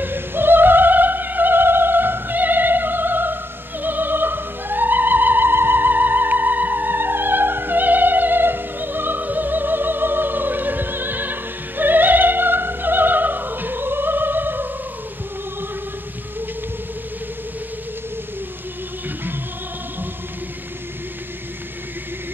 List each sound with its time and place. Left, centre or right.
0.0 s music: right